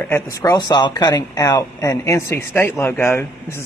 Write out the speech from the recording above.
At the scroll saw cutting out an NC State logo. This is